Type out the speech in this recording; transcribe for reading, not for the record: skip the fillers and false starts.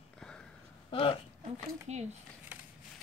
I'm confused.